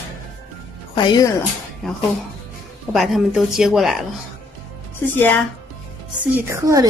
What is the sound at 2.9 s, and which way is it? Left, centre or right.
A woman's voice, centre.